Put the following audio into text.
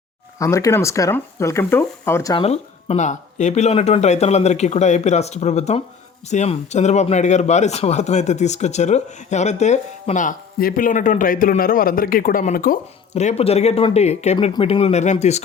అందరికీ నమస్కారం. Welcome to our channel. మన ఏపీలో ఉన్నటువంటి రైతులందరికీ కూడా ఏపీ రాష్ట్ర ప్రభుత్వం సీఎం చంద్రబాబు నాయుడు గారు భారీ శుభార్తనైతే తీసుకొచ్చారు. ఎవరైతే మన ఏపీలో ఉన్నటువంటి రైతులు ఉన్నారో వారందరికీ కూడా మనకు రేపు జరిగేటువంటి కేబినెట్ మీటింగ్లో నిర్ణయం.